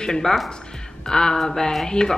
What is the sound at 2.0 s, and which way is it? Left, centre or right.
Speech, left.